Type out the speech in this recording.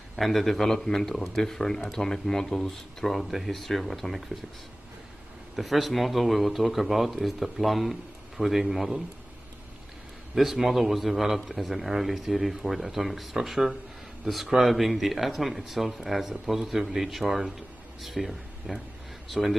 And the development of different atomic models throughout the history of atomic physics. The first model we will talk about is the plum pudding model. This model was developed as an early theory for the atomic structure, describing the atom itself as a positively charged sphere. Yeah. So in